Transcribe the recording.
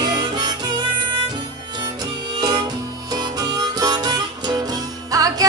I